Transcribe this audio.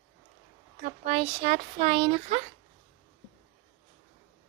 ต่อไปชาร์จไฟนะคะ